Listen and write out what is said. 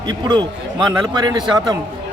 ఇప్పుడు మా 42%